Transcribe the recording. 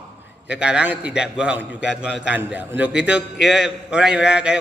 Sekarang tidak bohong juga termasuk tanda. Untuk itu ya, orang yang